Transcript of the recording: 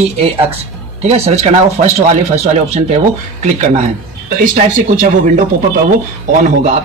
ठीक है, सर्च करना है, वो फर्स्ट वाले ऑप्शन पे वो क्लिक करना है। तो इस टाइप से कुछ है वो विंडो पॉपअप है वो ऑन होगा।